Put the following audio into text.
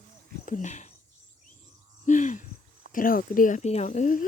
พุ่นน่ะ งาม กระดอกกระเดือพี่น้องเอ้